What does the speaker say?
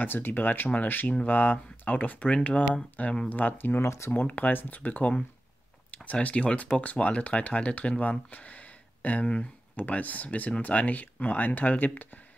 Also die bereits schon mal erschienen war, out of print war, war die nur noch zu Mondpreisen zu bekommen. Das heißt, die Holzbox, wo alle drei Teile drin waren, wobei es, wir sind uns einig, nur einen Teil gibt.